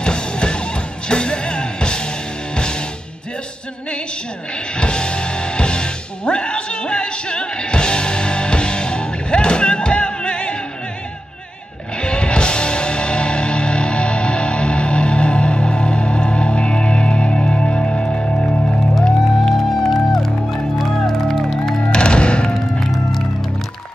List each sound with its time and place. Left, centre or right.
0.0 s music: left
4.7 s music: left
12.0 s music: left
19.4 s music: centre
21.9 s music: left